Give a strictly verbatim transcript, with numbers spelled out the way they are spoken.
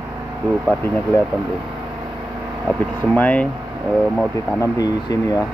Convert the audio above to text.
Tuh padinya kelihatan tuh. Habis disemai, eh, mau ditanam di sini ya.